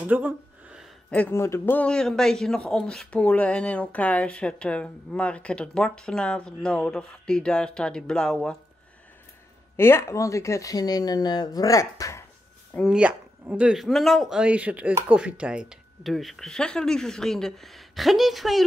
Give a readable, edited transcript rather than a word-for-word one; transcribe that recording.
Doen. Ik moet de boel hier een beetje nog omspoelen en in elkaar zetten. Maar ik heb het bord vanavond nodig. Die daar staat, die blauwe. Ja, want ik heb zin in een wrap. Ja, dus, maar nou is het koffietijd. Dus ik zeg, lieve vrienden, geniet van jullie.